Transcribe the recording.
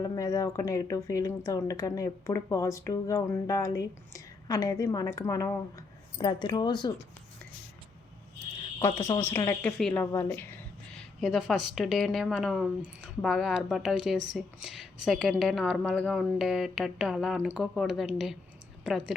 మీద ఒక నెగిటివ్ ఫీలింగ్తో ఉండకన్నా ఎప్పుడు పాజిటివ్గా ఉండాలి అనేది మనకు మనం ప్రతిరోజు కొత్త సంవత్సరం లెక్క ఫీల్ అవ్వాలి. ఏదో ఫస్ట్ డేనే మనం బాగా ఆర్భాటాలు చేసి సెకండ్ డే నార్మల్గా ఉండేటట్టు అలా అనుకోకూడదండి. ప్రతి.